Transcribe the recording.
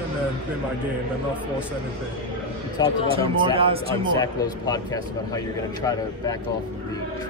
And then play my game and not force anything. You talked about on Zach Lowe's podcast about how you're going to try to back off of the